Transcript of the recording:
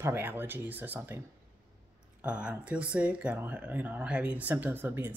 Probably allergies or something. I don't feel sick. I don't have any symptoms of being